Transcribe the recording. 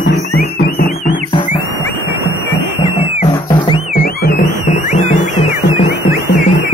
(no speech)